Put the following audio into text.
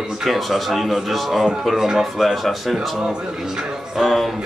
Camp, so I said, you know, just put it on my flash. I sent it to him.